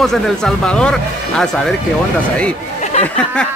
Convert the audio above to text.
En El Salvador, a saber qué ondas ahí.